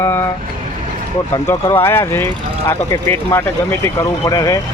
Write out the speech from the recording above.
તો ધંધો કરવા આવ્યા છે. આ તો કે પેટ માટે ગમે તે કરવું પડે છે.